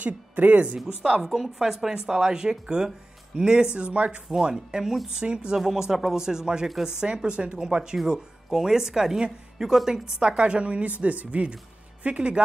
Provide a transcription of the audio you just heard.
13. Gustavo, como que faz para instalar Gcam nesse smartphone? É muito simples, eu vou mostrar para vocês uma Gcam 100% compatível com esse carinha. E o que eu tenho que destacar já no início desse vídeo, fique ligado.